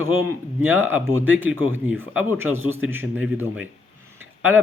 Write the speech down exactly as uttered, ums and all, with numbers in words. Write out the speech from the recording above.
Дня або декількох днів, або час зустрічі невідомий. À la.